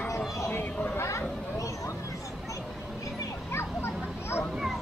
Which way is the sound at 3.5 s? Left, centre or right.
Left.